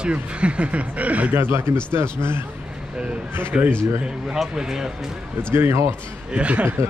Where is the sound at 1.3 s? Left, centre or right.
Right.